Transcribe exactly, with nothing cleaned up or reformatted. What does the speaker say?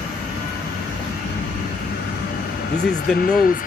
This is the nose.